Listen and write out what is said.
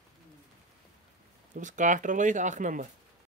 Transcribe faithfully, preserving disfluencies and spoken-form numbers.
دوٚپُس کَٹھ رلٲیِتھ اکھ نمبر۔